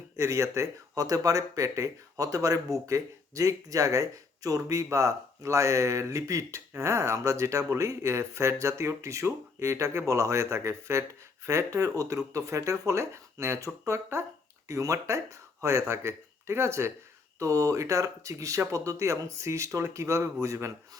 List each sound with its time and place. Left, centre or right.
0.2 s speech: right
17.4 s speech: right